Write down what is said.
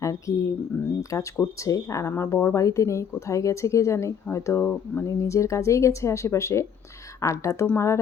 আর কি কাজ করছে। আর আমার বর বাড়িতে নেই, কোথায় গেছে কে জানে, হয়তো মানে নিজের কাজেই গেছে আশেপাশে। আড্ডা তো মারার।